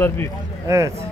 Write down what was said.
Büyük. Evet.